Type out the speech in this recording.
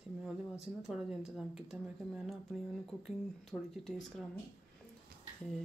تے میں اوہدے واسطے نا تھوڑا جیہا انتظام کیتا۔ میں کہیا میں نا اپنی اوہنوں کوکنگ تھوڑی جیہی ٹیسٹ کراواں۔ تے۔